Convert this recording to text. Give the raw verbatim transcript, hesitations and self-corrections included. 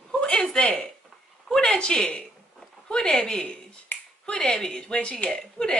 Who is that? Who that chick? Who that bitch? Who that bitch? Where she at? Who that?